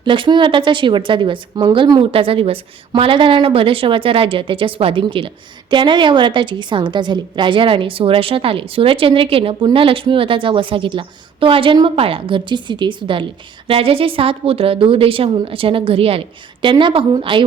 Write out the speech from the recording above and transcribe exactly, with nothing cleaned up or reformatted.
लक्ष्मीव्रताचा शेवटचा दिवस, मंगल मुहूर्ताचा दिवस. मालाधरानं भद्रश्रवाचं राज्य त्याच्या स्वाधीन केलं. त्यानं या व्रताची सांगता झाली. राजा राणी सौराष्ट्रात आले. सूरजचंद्रिकेनं पुन्हा लक्ष्मीव्रताचा वसा घेतला. तो आजन्म पाळला. घरची स्थिती सुधारली. राजाचे सात पुत्र दूरदेशाहून अचानक घरी आले. त्यांना पाहून आई.